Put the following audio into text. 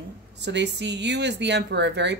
So they see you as the Emperor, very